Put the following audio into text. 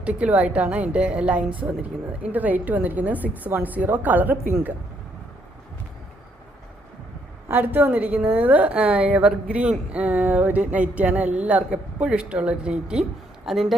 വെർട്ടിക്കലുമായിട്ടാണ് അതിന്റെ ലൈൻസ് വന്നിരിക്കുന്നത്. ഇതിന്റെ റേറ്റ് വന്നിരിക്കുന്നത് 610, കളറ് പിങ്ക്. അടുത്ത് വന്നിരിക്കുന്നത് എവർഗ്രീൻ ഒരു നൈറ്റിയാണ്. എല്ലാവർക്കും എപ്പോഴും ഇഷ്ടമുള്ളൊരു നൈറ്റി. അതിന്റെ